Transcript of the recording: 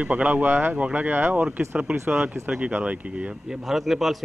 पकड़ा हुआ है, पकड़ा गया है और किस तरह पुलिस द्वारा किस तरह की कार्रवाई की गई है? ये भारत नेपाल।